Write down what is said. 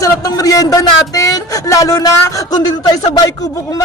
Sarap ng merienda natin, lalo na kung dito tayo sa Bahay Kubo.